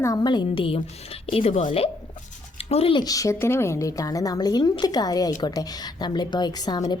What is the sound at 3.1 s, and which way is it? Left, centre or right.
Speech, left.